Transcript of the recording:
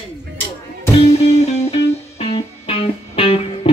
(no speech)